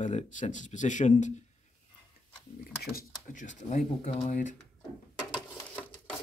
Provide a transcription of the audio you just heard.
Where the sensor's positioned. We can just adjust the label guide.